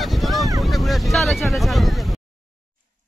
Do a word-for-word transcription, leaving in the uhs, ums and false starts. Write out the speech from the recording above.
চলো চলো চলো।